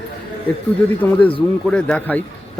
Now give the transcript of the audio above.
একটু যদি তোমাদের জুম করে দেখাই।